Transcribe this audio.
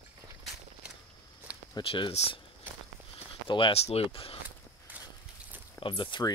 Which is the last loop of the three.